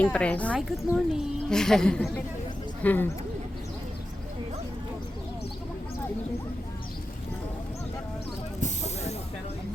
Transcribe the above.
Press. Hi, good morning.